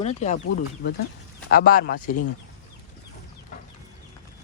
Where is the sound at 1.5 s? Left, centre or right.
Left.